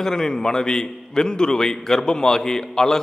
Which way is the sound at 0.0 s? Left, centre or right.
Centre.